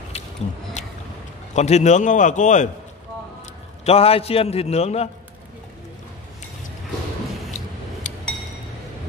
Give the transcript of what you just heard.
Còn thịt nướng không hả cô ơi? Cho hai xiên thịt nướng nữa.